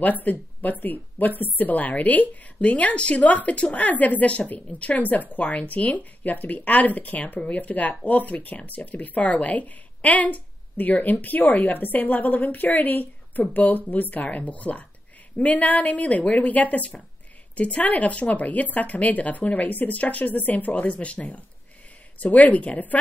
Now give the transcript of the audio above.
What's the similarity? Linyan shiluach v'tumah ze v'zeh shavim. In terms of quarantine, you have to be out of the camp. Remember, you have to go out all three camps. You have to be far away. And you're impure. You have the same level of impurity for both muzgar and muchlat. Minan emile, where do we get this from? Ditane Rav Shmuel bar Yitzchak Kamei Rav Huna, right? You see the structure is the same for all these Mishnayot. So where do we get it from?